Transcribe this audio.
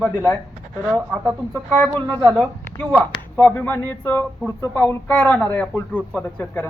दिलाय. तर आता तुमचं काय बोलणं झालं किंवा स्वाभिमानीचं पुढचं पाऊल काय राहणार आहे या पोल्ट्री उत्पादक शेतकऱ्यांना?